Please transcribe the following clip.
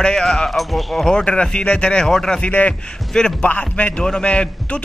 होठ रसीले तेरे होठ रसीले। फिर बाद में दोनों में तू।